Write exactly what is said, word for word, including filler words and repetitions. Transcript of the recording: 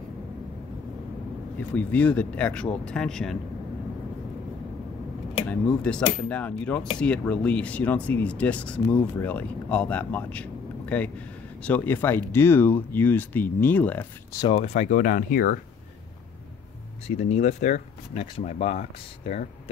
If we view the actual tension, and I move this up and down, you don't see it release. You don't see these discs move really all that much, okay? So if I do use the knee lift, so if I go down here, see the knee lift there next to my box there?